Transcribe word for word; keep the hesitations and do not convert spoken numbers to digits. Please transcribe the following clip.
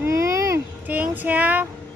อืม จริงเชียว